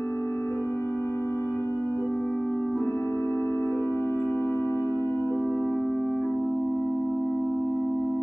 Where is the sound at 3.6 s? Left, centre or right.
Centre.